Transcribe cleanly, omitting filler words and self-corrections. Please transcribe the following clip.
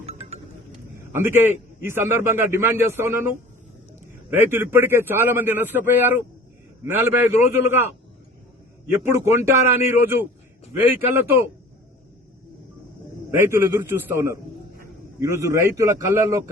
అందుకే ఈ సందర్భంగా డిమాండ్ చేస్తా ఉన్నాను. రైతులు ఇప్పటికే చాలా మంది నష్టపోయారు. 45 రోజులుగా ఎప్పుడు కొంటారా అని ఈ రోజు 1000 కళ్లతో రైతులు ఎదురు చూస్తా ఉన్నారు. ఈరోజు రైతుల కళ్ళల్లో.